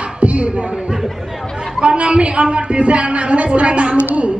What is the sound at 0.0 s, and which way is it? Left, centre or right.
Beatboxing, right.